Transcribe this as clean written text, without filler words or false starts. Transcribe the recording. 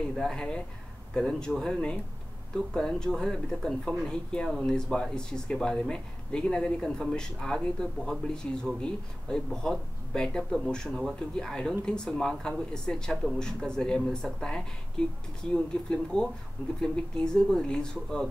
खरीदा है करण जौहर ने। तो करण जौहर अभी तक कंफर्म नहीं किया उन्होंने इस चीज़ के बारे में, लेकिन अगर ये कंफर्मेशन आ गई तो बहुत बड़ी चीज़ होगी और एक बहुत बेटर प्रमोशन होगा, क्योंकि I don't think Salman Khan को इससे अच्छा प्रमोशन का ज़रिया मिल सकता है कि उनकी फिल्म के टीज़र को रिलीज़।